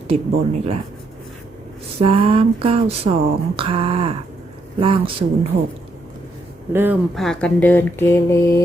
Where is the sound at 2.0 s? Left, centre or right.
Right.